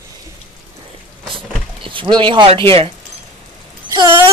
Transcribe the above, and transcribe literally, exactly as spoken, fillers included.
It's really hard here.